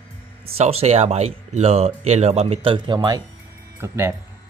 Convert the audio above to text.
6CA7 L L34 theo máy, cực đẹp.